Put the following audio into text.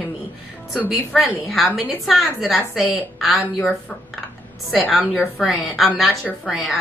Me to be friendly. How many times did I say I'm your friend? I'm not your friend.